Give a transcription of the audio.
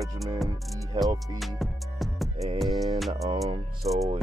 Regimen, eat healthy, and so.